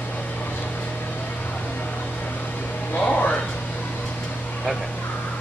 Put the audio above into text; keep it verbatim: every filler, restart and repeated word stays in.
Lord. Okay.